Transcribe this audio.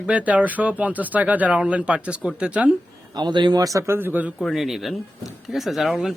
1350 টাকা। যারা online purchase করতে চান আমাদের এই হোয়াটসঅ্যাপে যোগাযোগ করে নিয়ে নেবেন, ঠিক আছে? যারা অনলাইন।